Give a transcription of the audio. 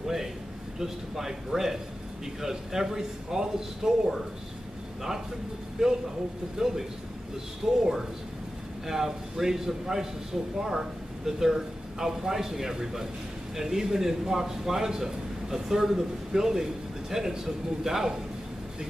Way just to buy bread because all the stores, not the buildings, the stores have raised their prices so far that they're outpricing everybody. And even in Fox Plaza, a third of the building, the tenants have moved out.